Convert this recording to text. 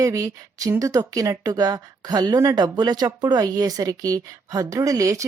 చిందు తొక్కినట్టుగా ఘల్లున డబ్బుల చప్పుడు అయ్యేసరికి భద్రుడు లేచి.